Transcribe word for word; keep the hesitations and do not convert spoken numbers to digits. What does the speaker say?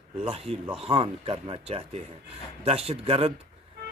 लही लुहान करना चाहते हैं। दहशतगर्द।